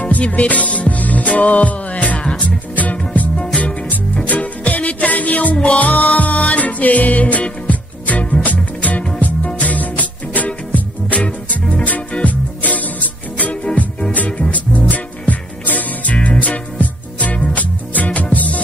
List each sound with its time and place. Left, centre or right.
0.0 s music: left
3.3 s music: left
14.9 s music: left